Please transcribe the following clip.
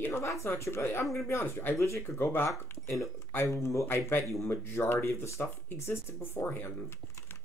You know, that's not true, but I'm going to be honest with you. I legit could go back, and I bet you majority of the stuff existed beforehand.